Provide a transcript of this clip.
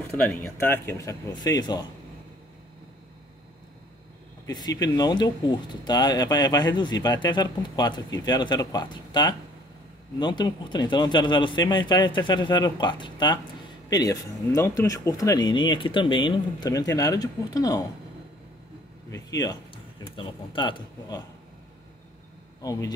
Curto na linha, tá? Aqui, vou mostrar pra vocês, ó. A princípio não deu curto, tá? Vai reduzir, vai até 0.4 aqui, 004, tá? Não temos curto na linha, então 006, mas vai até 004, tá? Beleza, não temos curto na linha. Linha aqui também não tem nada de curto, não. Deixa eu ver aqui, ó. Deixa eu dar um contato, ó. Vamos medir.